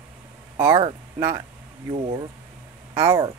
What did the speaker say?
Our, not your, our.